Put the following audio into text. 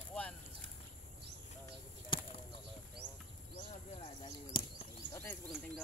One.